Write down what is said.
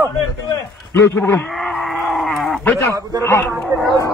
लो इसको पकड़ो। भाई चल। हाँ।